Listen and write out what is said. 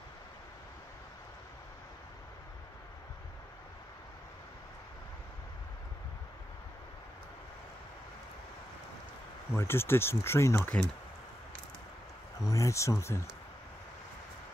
We just did some tree knocking and we had something.